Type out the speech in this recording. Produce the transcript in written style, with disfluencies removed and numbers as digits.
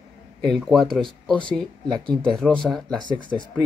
El 4 es Ozzy, la quinta es Rosa, la sexta es